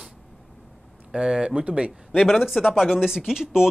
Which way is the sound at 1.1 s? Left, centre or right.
Centre.